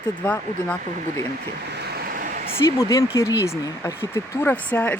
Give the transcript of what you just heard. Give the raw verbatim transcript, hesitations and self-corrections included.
Два одинакових будинки. Всі будинки різні, архітектура вся.